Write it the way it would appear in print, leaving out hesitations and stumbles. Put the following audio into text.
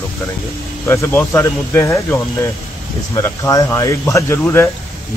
लोग करेंगे। तो ऐसे बहुत सारे मुद्दे हैं जो हमने इसमें रखा है। हाँ, एक बात जरूर है,